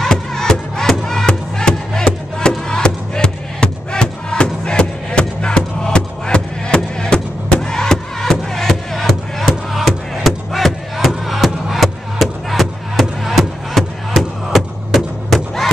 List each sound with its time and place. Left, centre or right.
0.0 s music: centre